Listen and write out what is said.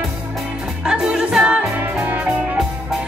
À toujours ça.